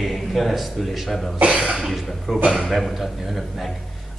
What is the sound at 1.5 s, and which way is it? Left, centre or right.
Cough, right.